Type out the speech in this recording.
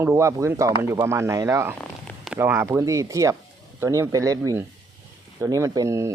ดูว่าพื้นเก่ามันอยู่ประมาณไหนแล้ว เราหาพื้นที่เทียบ ตัวนี้มันเป็น Red Wing ตัวนี้มันเป็น